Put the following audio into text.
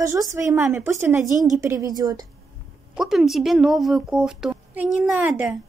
Скажу своей маме, пусть она деньги переведет. Купим тебе новую кофту. Да не надо.